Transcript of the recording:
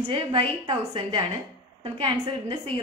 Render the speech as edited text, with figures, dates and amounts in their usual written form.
5 by 1000 ആണ്. നമുക്ക് answer കിട്ടുന്നത്.